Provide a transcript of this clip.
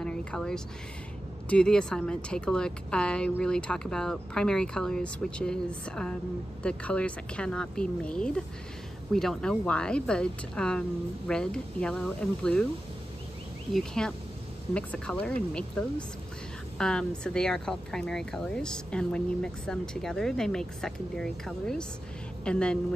Colors. Do the assignment, take a look. I really talk about primary colors, which is the colors that cannot be made. We don't know why, but red, yellow, and blue, you can't mix a color and make those. So they are called primary colors. And when you mix them together, they make secondary colors. And then